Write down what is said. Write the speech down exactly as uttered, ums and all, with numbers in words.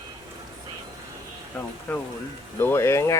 สองศูนย์ ดูเองอะ